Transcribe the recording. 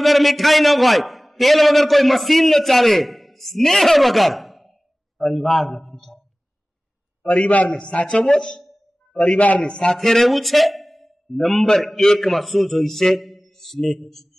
વગર મીઠાઈ ન હોય, તેલ વગર કોઈ મશીન ન ચાલે, સ્નેહ વગર પરિવાર નથી ચાલતો. પરિવારને સાચવવો છે, પરિવારની સાથે રહેવું છે. નંબર 1માં શું જોઈશે? સ્નેહ.